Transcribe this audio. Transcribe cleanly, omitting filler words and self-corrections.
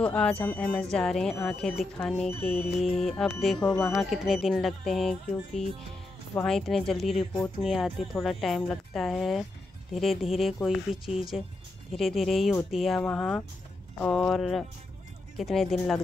तो आज हम एम्स जा रहे हैं आंखें दिखाने के लिए। अब देखो वहाँ कितने दिन लगते हैं, क्योंकि वहाँ इतने जल्दी रिपोर्ट नहीं आती, थोड़ा टाइम लगता है। धीरे धीरे कोई भी चीज़ धीरे धीरे ही होती है वहाँ, और कितने दिन लग।